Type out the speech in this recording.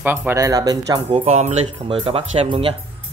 Vâng, và đây là bên trong của con âm ly, mời các bác xem luôn nha.